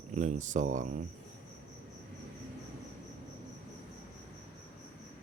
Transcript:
12